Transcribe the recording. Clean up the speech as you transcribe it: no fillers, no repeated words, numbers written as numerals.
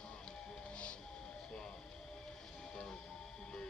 Kblei.